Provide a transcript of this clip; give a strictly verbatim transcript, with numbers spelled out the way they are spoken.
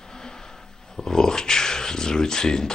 Ողջ զրույցի։